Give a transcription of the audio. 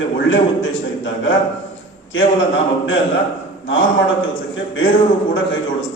ಒಳ್ಳೆ ಉದ್ದೇಶ ಇದ್ದಾಗ ಕೇವಲ ನಾನೊಬ್ಬನೇ ಅಲ್ಲ, ನಾನು ಮಾಡೋ ಕೆಲಸಕ್ಕೆ ಬೇರೆಯವರು ಕೂಡ ಕೈ ಜೋಡಿಸ್ತಾರೆ.